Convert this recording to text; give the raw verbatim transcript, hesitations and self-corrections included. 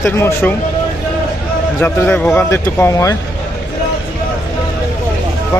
মৌসুম, যাত্রীদের ভোগান্তি একটু কম হয়।